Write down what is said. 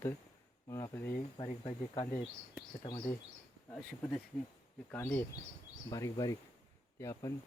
म्हणून आपल्याला हे बारीक बारीक जे कांदे आहेत शेतामध्ये अशा पद्धतीने जे कांदे आहेत बारीक बारीक ते आपण.